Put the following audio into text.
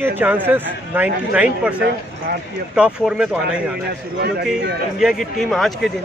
Chances 99% top 4 में तो आना ही आना है, क्योंकि इंडिया की टीम आज के दिन।